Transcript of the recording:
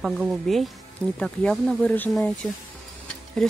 Голубей не так явно выражены эти.